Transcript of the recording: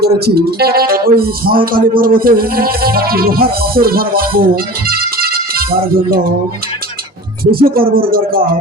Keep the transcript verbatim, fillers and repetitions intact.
করেছি ওই সাঁওতালি পর্বতে একটি লোহার বাসর ঘর বাঁধবো, তার জন্য বিশ্বকর্মর দরকার।